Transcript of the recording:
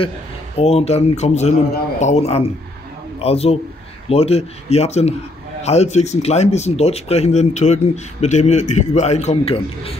Und dann kommen sie hin und bauen an. Also Leute, ihr habt einen halbwegs ein klein bisschen deutsch sprechenden Türken, mit dem ihr übereinkommen könnt.